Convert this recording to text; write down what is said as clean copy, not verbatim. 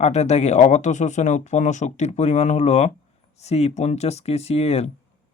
আটের দাগে অবাত শোষণে উৎপন্ন শক্তির পরিমাণ হলো সি 50 kcal।